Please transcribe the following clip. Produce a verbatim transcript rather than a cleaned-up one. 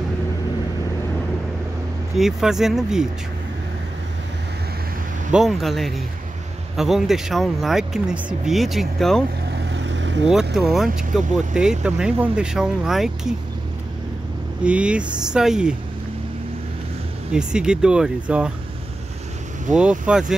E fazendo vídeo. Bom, galerinha, nós vamos deixar um like nesse vídeo, então. O outro ontem que eu botei também, vamos deixar um like. Isso aí. E seguidores, ó. Vou fazer.